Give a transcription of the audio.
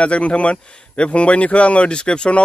नाजागोन नोंथांमोन। बे फंबायनिखौ आङो डिसक्रिपसनाव।